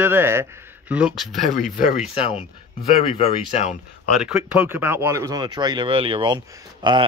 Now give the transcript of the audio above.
There looks very, very sound. Very, very sound. I had a quick poke about while it was on a trailer earlier on.